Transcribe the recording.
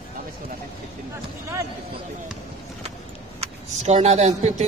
Score natin 15.